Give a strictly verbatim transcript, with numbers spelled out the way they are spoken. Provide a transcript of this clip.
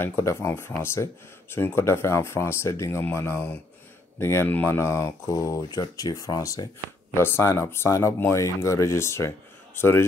Dañ ko def en français. Suñ ko defee en français, di nga mën a di ngeen mën a ko jot ci français. Nga sign up. Sign up mooy nga registré. So.